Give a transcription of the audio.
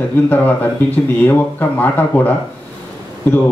చదివిన తర్వాత అనిపించింది ఏ ఒక్క మాట కూడా ఇది.